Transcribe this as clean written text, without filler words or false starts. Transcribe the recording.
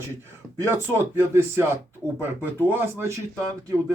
550 у Перпетуа, значить, танків.